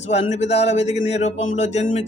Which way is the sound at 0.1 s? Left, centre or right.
Left.